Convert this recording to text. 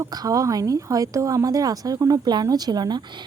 খাওয়া হয়নি, হয়তো আমাদের আসার কোনো প্ল্যানও ছিল না।